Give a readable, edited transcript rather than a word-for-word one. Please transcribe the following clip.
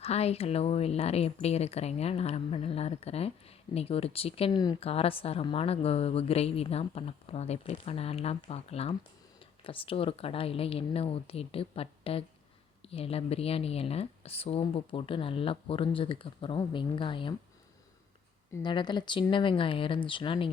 Hi hello, எல்லோரும் எப்படி இருக்கிறீங்க? நான் ரொம்ப நல்லா இருக்கிறேன். இன்றைக்கி ஒரு சிக்கன் காரசாரமான கிரேவி தான் பண்ண போகிறோம். அதை எப்படி பண்ணலாம்னு பார்க்கலாம். ஃபஸ்ட்டு ஒரு கடாயில் எண்ணெய் ஊற்றிட்டு பட்டை இலை, பிரியாணி இலை, சோம்பு போட்டு நல்லா பொரிஞ்சதுக்கப்புறம் வெங்காயம். இந்த இடத்துல சின்ன வெங்காயம் இருந்துச்சுன்னா நீங்கள்